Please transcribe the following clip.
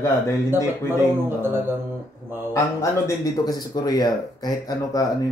Dahil hindi Dapat pwedeng marunong ka talagang humawak. Ang ano din dito kasi sa Korea, kahit ano ka, ano.